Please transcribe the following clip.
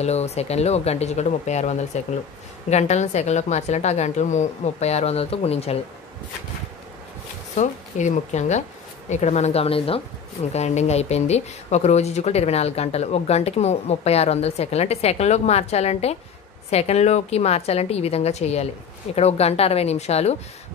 సెకండ్లు, ఒక గంట ఈక్వల్ 3600 సెకండ్లు. గంటలను సెకండ్లోకి మార్చాలంటే ఆ గంటలు 3600తో గుణించాలి. సో ఇది ముఖ్యంగా ఇక్కడ మనం గమనిద్దాం. ఇంకా ఎండింగ్ అయిపోయింది. ఒక రోజు ఈక్వల్ 24 గంటలు. ఒక గంటకి 3600 సెకండ్లు. అంటే సెకండ్లోకి మార్చాలంటే ఈ విధంగా చేయాలి. ఇక్కడ ఒక గంట 60 నిమిషాలు.